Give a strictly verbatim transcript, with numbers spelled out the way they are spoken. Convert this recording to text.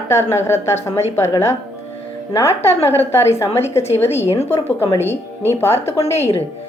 நாட்டார் நகரத்தார் சம்மதிப்பார்களா? நாட்டார் நகரத்தாரை சம்மதிக்கச் செய்வது என் பொறுப்பு கமலி. நீ பார்த்து கொண்டே இரு.